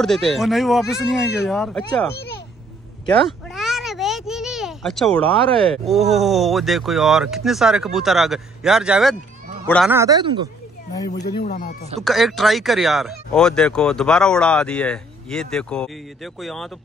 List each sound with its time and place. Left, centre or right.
0.0 s speech: centre
2.1 s a sound: left
3.4 s meow: centre
5.9 s speech: centre
11.1 s speech: left
12.0 s speech: centre